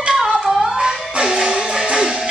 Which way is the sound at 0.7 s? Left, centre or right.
Right.